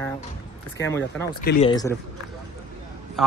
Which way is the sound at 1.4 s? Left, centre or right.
Left.